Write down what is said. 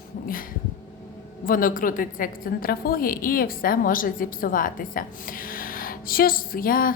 Воно крутиться як в центрофугі і все може зіпсуватися. Що ж я